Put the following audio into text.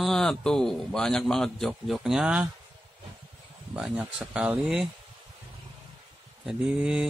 Tuh banyak banget jok-joknya, banyak sekali. Jadi.